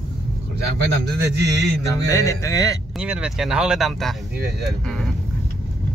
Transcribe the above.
Korjang pen damde ji, damde netum ke. Ni vet vet ke nahok le dam ta. Ni vet ya.